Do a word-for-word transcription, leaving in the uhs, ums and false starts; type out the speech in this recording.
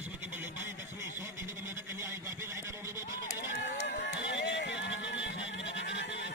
की बल्लेबाजी दसवीं शॉट देखने को मिला था कन्या एक बार फिर राइट।